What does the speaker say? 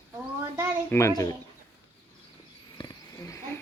మంచిది.